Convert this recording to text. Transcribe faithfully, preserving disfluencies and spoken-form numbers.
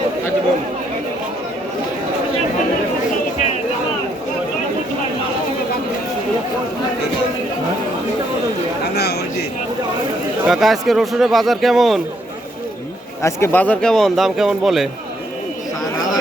কাকা, আজকে রসুনের বাজার কেমন? আজকে বাজার কেমন, দাম কেমন বলে?